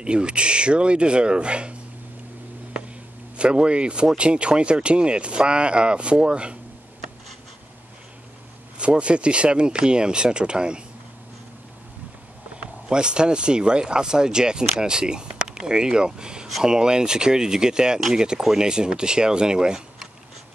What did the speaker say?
You surely deserve. February 14th, 2013 at 4:57 p.m. Central Time. West Tennessee, right outside of Jackson, Tennessee. There you go. Homo Land Security, did you get that? You get the coordinations with the shadows anyway.